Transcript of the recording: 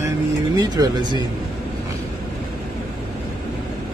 Die hier niet willen zien.